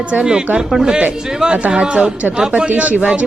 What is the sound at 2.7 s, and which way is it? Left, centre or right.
Speech, right.